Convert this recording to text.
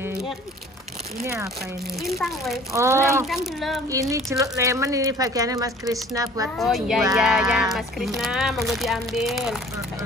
Ya. Ini apa ini? Lintang wes. Oh, Lintang belum. Ini jeruk lemon, ini bagiannya Mas Krisna buat Oh iya, Mas Krisna, monggo diambil.